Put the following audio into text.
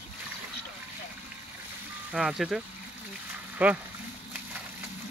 Chichu. పో.